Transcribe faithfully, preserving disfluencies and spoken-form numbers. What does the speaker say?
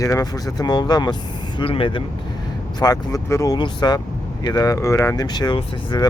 İnceleme fırsatım oldu ama sürmedim. Farklılıkları olursa ya da öğrendiğim şey olursa size de.